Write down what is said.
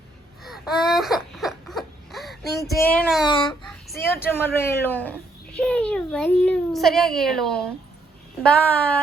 ನಿಂತೇನ? See you tomorrow ಹೇಳು. ಸರಿಯಾಗಿ ಹೇಳು. ಬಾಯ್.